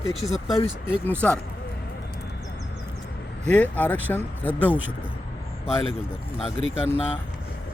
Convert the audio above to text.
127(1) नुसार हे आरक्षण रद्द होऊ शकतं. पाहायला गेलं तर नागरिकांना.